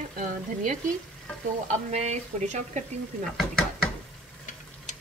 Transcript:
धनिया की। तो अब मैं इसको डिश आउट करती हूँ, फिर मैं आपको दिखाती हूँ।